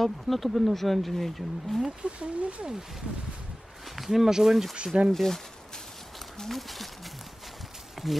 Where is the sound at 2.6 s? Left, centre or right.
Centre.